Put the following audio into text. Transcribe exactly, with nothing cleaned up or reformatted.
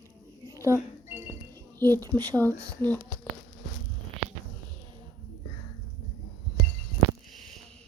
Yüzde yetmiş altısını yaptık.